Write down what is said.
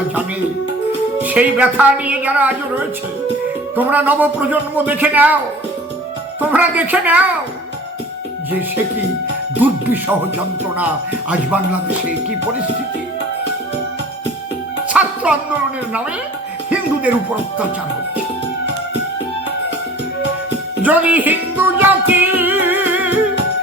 জানে, সেই ব্যথা নিয়ে যারা আজও রয়েছে, তোমরা নবপ্রজন্ম দেখে নাও, তোমরা দেখে নাও যে সে কি দুর্বিষহ যন্ত্রণা। আজ বাংলাদেশে কি পরিস্থিতি, ছাত্র আন্দোলনের নামে হিন্দুদের উপর অত্যাচার হচ্ছে। যদি হিন্দু জাতি।